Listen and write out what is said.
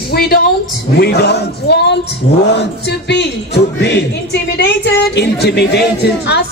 We don't We don't want want to be to be intimidated intimidated. As